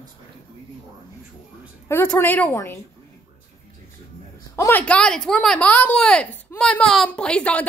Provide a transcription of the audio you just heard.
There's a tornado warning. Oh my god, it's where my mom lives! My mom, please don't